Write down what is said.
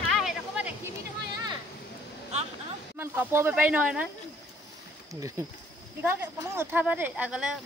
ইমান কাপোৰ বেপাৰী নহয় নহয়। দীঘলকে অকণমান উঠাবা দেই আগলে।